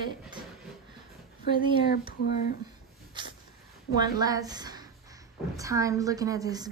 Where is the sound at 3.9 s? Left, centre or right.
Centre.